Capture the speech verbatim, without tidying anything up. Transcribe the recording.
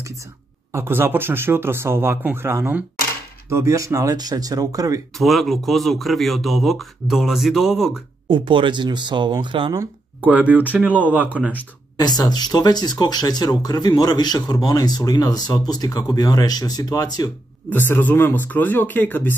Ako započneš jutro sa ovakvom hranom, dobijaš nalet šećera u krvi. Tvoja glukoza u krvi od ovog dolazi do ovog. U poređenju sa ovom hranom, koja bi učinila ovako nešto. E sad, što veći skok šećera u krvi, mora više hormona insulina da se otpusti kako bi on rešio situaciju. Da se razumemo, skroz je okej kad bi